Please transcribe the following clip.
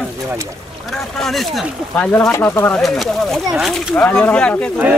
পাইজল পাতলা হতে পারা।